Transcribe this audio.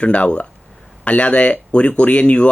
ഉണ്ടാവുക. അല്ലാതെ ഒരു കൊറിയൻ.